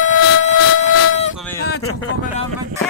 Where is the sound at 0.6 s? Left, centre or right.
Left.